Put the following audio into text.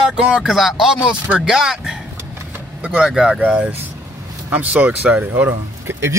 Back on because I almost forgot. Look what I got, guys. I'm so excited. Hold on. If